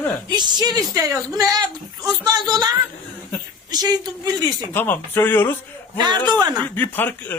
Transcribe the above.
İş yeri istiyoruz. Bunu Osman Zola şey bildiysin. Tamam, söylüyoruz. Buraya Erdoğan'a. Bir park.